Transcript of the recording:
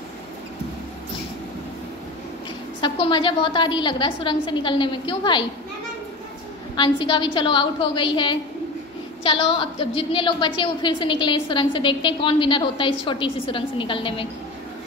सबको मज़ा बहुत आ रही लग रहा है सुरंग से निकलने में, क्यों भाई? अंशिका भी चलो आउट हो गई है। चलो अब जितने लोग बचे वो फिर से निकले इस सुरंग से, देखते हैं कौन विनर होता है इस छोटी सी सुरंग से निकलने में।